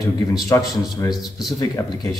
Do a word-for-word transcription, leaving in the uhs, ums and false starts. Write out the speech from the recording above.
To give instructions to a specific application.